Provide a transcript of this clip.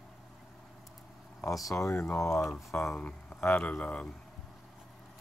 Also, you know, I've added a